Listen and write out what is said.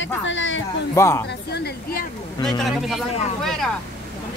Esta es la desconcentración del diablo. Ahí está la camisa blanca afuera.